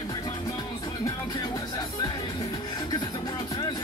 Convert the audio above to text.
Break my bones, but I don't care what y'all say. 'Cause as the world turns.